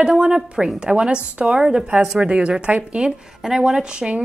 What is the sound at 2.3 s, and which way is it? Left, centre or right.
A woman's voice, right.